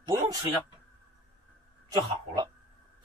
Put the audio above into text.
不用吃药就好了。